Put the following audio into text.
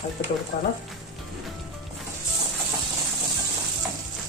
അല്പിട്ട് കൊടുക്കുകയാണ്.